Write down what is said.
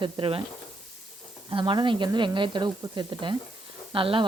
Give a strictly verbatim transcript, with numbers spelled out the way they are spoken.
சேர்த்துருவேன். அது மாதிரி நான் இங்கே வந்து வெங்காயத்தோட உப்பு சேர்த்துட்டேன். நல்லா.